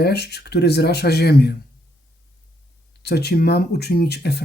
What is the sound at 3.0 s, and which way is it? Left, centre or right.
Speech, left.